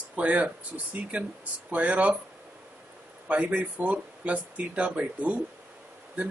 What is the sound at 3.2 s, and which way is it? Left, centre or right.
Speech, right.